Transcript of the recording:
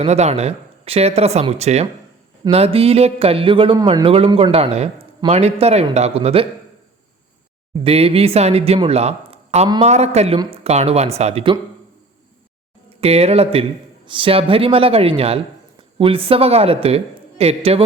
ചേർന്നതാണ് ക്ഷേത്ര സമുച്ചയം. നദിയിലെ കല്ലുകളും മണ്ണുകളും കൊണ്ടാണ് മണിത്തറയുണ്ടാക്കുന്നത്. ദേവീ സാന്നിധ്യമുള്ള അമ്മാറക്കല്ലും കാണുവാൻ സാധിക്കും. കേരളത്തിൽ ശബരിമല കഴിഞ്ഞാൽ ഉത്സവകാലത്ത് ഏറ്റവും